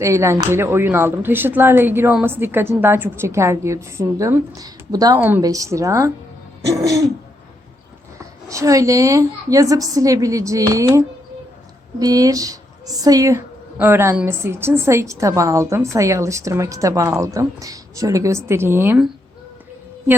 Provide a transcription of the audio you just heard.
Eğlenceli oyun aldım. Taşıtlarla ilgili olması dikkatini daha çok çeker diye düşündüm. Bu da 15 lira. Şöyle yazıp silebileceği bir sayı öğrenmesi için sayı kitabı aldım. Sayı alıştırma kitabı aldım. Şöyle göstereyim.